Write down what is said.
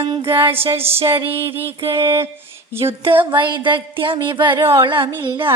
ശരീരികൾ യുദ്ധവൈദഗ്ധ്യമിവരോളമില്ല.